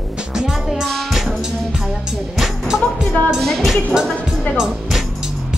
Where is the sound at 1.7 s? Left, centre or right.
Centre.